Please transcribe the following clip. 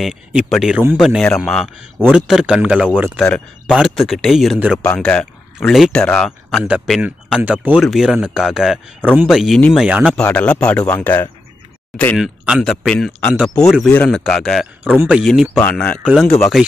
இப்படி ரொம்ப நேரமா ஒருத்தர் கண்களை ஒருத்தர் பார்த்துக்கிட்டே இருந்திருப்பாங்க. லேட்டரா அந்த பெண் அந்த போர் வீரனுக்காக ரொம்ப இனிமையான பாடலை பாடுவாங்க. தென் அந்த பெண் அந்த போர் வீரனுக்காக ரொம்ப இனிப்பான கிழங்கு வகை.